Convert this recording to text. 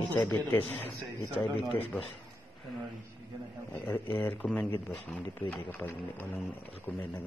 HIV test, HIV test, boss. I-recommend gid, boss. Hindi pwede kapag walang recommend na.